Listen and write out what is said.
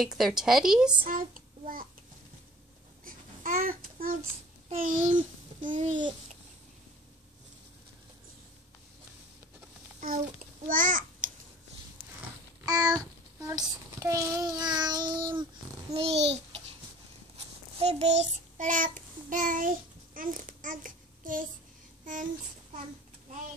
Their teddies? Out what? Out time me. Out what? Out time me. Babies clap die and ugh this and some.